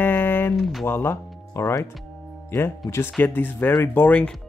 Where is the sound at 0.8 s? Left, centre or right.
Left.